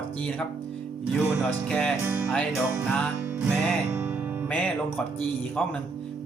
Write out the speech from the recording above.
อร์ด G นะครับ You not care I ดอกนาแม่ แม่ลงคอร์ด G อีกห้องหนึ่ง